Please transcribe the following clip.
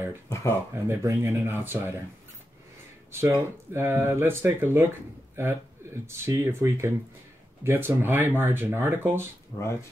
Oh. And they bring in an outsider. So let's take a look at, see if we can get some high margin articles. Right.